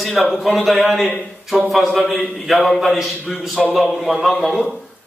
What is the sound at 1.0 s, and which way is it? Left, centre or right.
Speech, left.